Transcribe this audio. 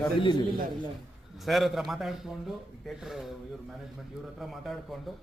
Sir ಹತ್ರ ಮಾತಾಡ್ಕೊಂಡು, theatre ಇವ್ರ ಮ್ಯಾನೇಜ್ಮೆಂಟ್ ಇವ್ರ ಹತ್ರ ಮಾತಾಡ್ಕೊಂಡು.